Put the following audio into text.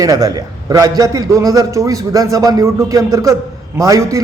देण्यात आल्या. राज्यातील 2024 विधानसभा निवडणुकीअंतर्गत महायुती.